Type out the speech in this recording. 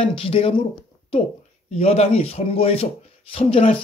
기대감으로 또 여당이 선거에서 선전할